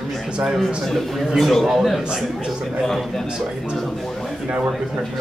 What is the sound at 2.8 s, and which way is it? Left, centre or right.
A man's voice, centre.